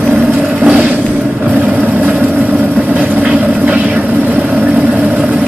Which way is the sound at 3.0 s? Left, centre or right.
Right.